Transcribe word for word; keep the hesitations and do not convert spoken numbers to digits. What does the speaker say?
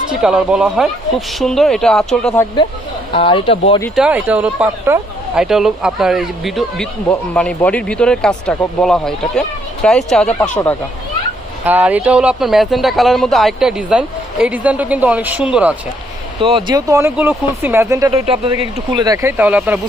Colour বলা হয়, খুব সুন্দর। এটা আঁচলটা থাকবে, আর এটা বডিটা, এটা হলো পাটটা, আর এটা হলো আপনার এই যে মানে বডির ভিতরের কাজটা বলা হয় এটাকে। প্রাইস চার হাজার পাঁচশো টাকা। আর এটা হলো আপনার ম্যাজেন্টা কালারের মধ্যে আরেকটা ডিজাইন, এই ডিজাইনটা কিন্তু অনেক সুন্দর আছে। তো যেহেতু অনেকগুলো খুলছি, ম্যাজেন্টাটা ওইটা আপনাদেরকে একটু খুলে দেখাই, তাহলে আপনারা।